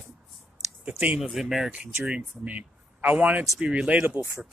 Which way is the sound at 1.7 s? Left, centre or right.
Centre.